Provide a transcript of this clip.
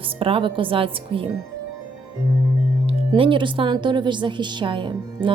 Справи козацької. Нині Руслан Анатолійович захищає.